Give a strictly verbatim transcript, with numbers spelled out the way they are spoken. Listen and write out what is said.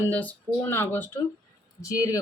ಒಂದು ಸ್ಪೂನ್ ಆಗೋಷ್ಟು ಜೀರಿಗೆ.